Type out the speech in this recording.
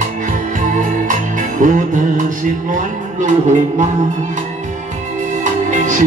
我的心乱如麻。